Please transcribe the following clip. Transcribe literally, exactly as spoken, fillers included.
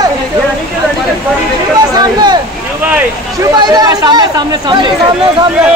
सामने सामने सामने सामने सामने।